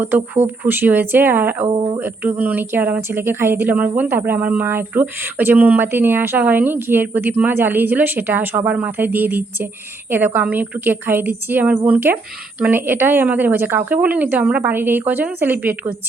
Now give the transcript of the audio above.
তো খুব খুশি হয়েছে। আর ও একটু ননিকে আর আমার ছেলেকে খাইয়ে দিল আমার বোন। তারপরে আমার মা একটু ওই যে মোমবাতি নিয়ে আসা হয়নি, ঘিয়ের প্রদীপ মা জ্বালিয়েছিল, সেটা সবার মাথায় দিয়ে দিচ্ছে। এ দেখো আমি একটু কেক খাইয়ে দিচ্ছি আমার বোনকে। মানে এটাই আমাদের হয়েছে, কাউকে বলিনি তো, আমরা বাড়ির এই কজন সেলিব্রেট করছি।